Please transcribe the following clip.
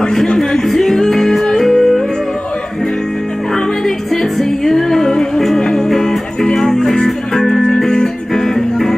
What can I do? I'm addicted to you. Hebben jullie al een keuze kunnen maken?